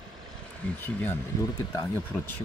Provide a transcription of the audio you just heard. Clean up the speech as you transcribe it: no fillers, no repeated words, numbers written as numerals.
이게 희귀한데 요렇게 딱 옆으로 치고.